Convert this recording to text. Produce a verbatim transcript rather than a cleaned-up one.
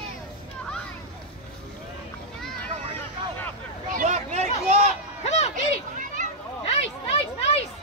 Block, Nate, block! Come on, get it! Nice, nice, nice!